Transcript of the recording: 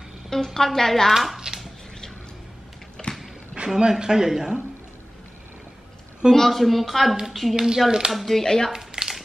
Un crabe Yaya. Maman, un crabe Yaya. Oh. Non, c'est mon crabe. Tu viens de dire le crabe de Yaya.